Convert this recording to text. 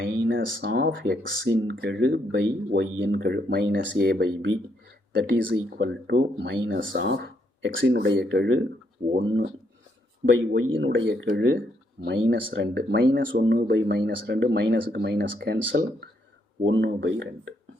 Minus of எக்ஸின் கெழு by ஒய்யின் கெழு, minus a by b, that is equal to minus of எக்ஸினுடைய கெழு 1 by ஒய்யினுடைய கெழு minus 2. Minus 1 by minus 2, மைனஸுக்கு minus cancel, 1 by 2.